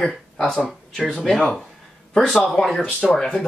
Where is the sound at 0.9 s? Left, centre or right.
Centre.